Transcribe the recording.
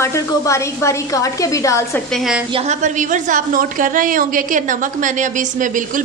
टमाटर को बारीक बारीक काट के भी डाल सकते हैं। यहाँ पर व्यूअर्स आप नोट कर रहे होंगे कि नमक मैंने अभी इसमें बिल्कुल